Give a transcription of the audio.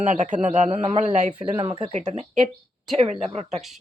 നടക്കുന്നതാണ് നമ്മളെ ലൈഫിൽ നമുക്ക് കിട്ടുന്ന ഏറ്റവും വലിയ പ്രൊട്ടക്ഷൻ.